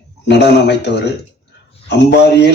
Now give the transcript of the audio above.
நடனம் அமைத்தவர். அம்பாரியில்.